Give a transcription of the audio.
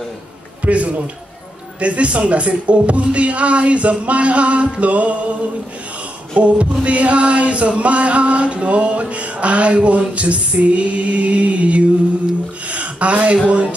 Praise the Lord. There's this song that said, "Open the eyes of my heart, Lord. Open the eyes of my heart, Lord. I want to see you. I want